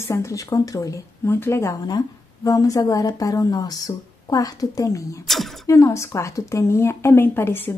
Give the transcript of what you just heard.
Centro de controle. Muito legal, né? Vamos agora para o nosso quarto teminha. E o nosso quarto teminha é bem parecido.